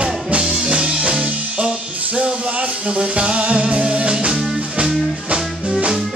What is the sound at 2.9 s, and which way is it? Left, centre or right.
Music, right.